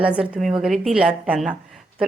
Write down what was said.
जर तुम्ही वगैरे दिलात त्यांना तर.